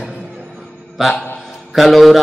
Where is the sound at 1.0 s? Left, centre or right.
Centre.